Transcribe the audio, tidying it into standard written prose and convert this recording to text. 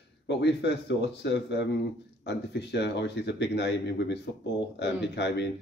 What were your first thoughts of Andy Fisher? Obviously, he's a big name in women's football. He came in.